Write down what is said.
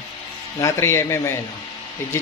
Na 3mm eh, no? Legit.